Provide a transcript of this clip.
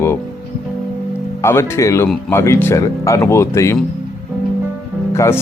அவற்றிலும் மகிழ்ச்சி அனுபவத்தையும்.